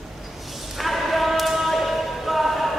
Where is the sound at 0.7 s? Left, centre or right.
Centre.